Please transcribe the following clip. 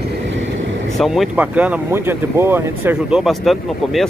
São muito bacanas, muito gente boa, a gente se ajudou bastante no começo.